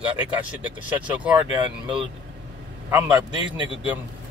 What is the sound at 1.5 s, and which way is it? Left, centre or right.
Speech, centre.